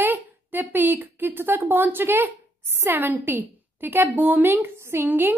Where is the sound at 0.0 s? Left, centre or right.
Right.